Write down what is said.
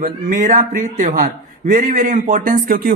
मेरा प्रिय त्योहार, very very importance, क्योंकि।